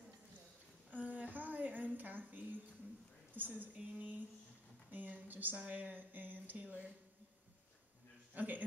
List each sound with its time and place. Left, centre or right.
1.0 s a sound: right
3.3 s speech: right
8.4 s speech: right